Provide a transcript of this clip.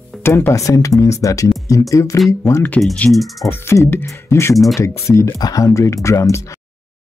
10% means that in every 1 kg of feed, you should not exceed 100 grams.